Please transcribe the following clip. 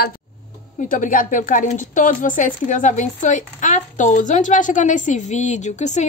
Muito obrigado pelo carinho de todos vocês, que Deus abençoe a todos. Onde vai chegando esse vídeo, que o Senhor